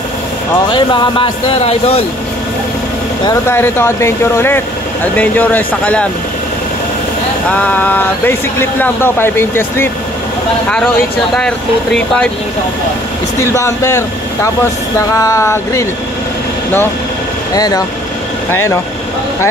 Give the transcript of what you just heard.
Okay mga master, idol. Meron tayo rito adventure ulit. Adventure sa Kalam. Basic lip lang to, 5 inches lip. ROH na tire, 235. Steel bumper. Tapos naka grill. No? Ayan, no? Ayan, no?